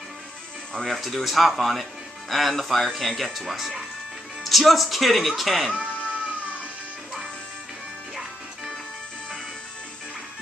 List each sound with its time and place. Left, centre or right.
0.7 s speech: centre
3.3 s speech: centre
5.7 s music: right